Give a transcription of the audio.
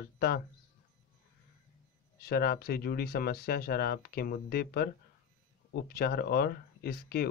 शराब से जुड़ी समस्या, शराब के मुद्दे पर उपचार और इसके।